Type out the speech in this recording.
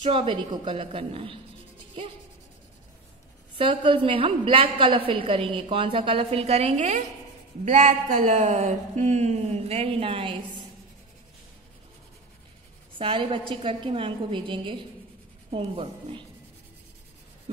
Strawberry को colour करना है, ठीक है। सर्कल्स में हम black colour fill करेंगे। कौन सा कलर फिल करेंगे? Black colour. Very nice. सारे बच्चे करके मैम को भेजेंगे होमवर्क में।